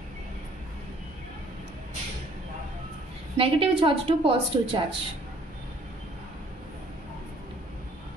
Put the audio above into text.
Negative charge to positive charge.